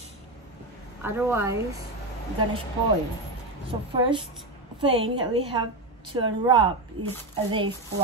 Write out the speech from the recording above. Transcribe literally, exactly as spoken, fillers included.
Otherwise, it's gonna spoil. So first thing that we have to unwrap is this.